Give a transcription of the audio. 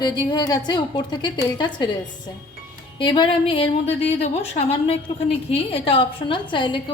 Ready হয়ে গেছে, উপর থেকে তেলটা ছেড়ে এসছে। এবার আমি এর মধ্যে দিয়ে দেবো সামান্য একটুখানি ঘি, এটা অপশনাল, চাইলে কেউ।